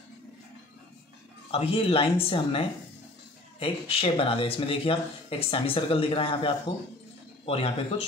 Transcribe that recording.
अब ये लाइन से हमने एक शेप बना दिया। इसमें देखिए आप एक सेमी सर्कल दिख रहा है यहाँ पे आपको, और यहाँ पे कुछ।